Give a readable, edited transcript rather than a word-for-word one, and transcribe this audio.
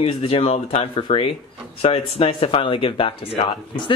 Use the gym all the time for free, so it's nice to finally give back to Scott.